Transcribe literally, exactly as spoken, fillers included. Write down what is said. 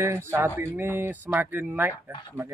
Saat ini semakin naik ya, semakin.